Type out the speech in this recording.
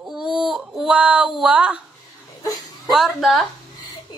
Wawa. Wardah.